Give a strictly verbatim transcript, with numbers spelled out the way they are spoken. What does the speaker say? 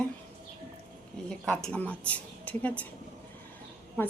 এই যে কাতলা মাছ, ঠিক আছে। মাছ।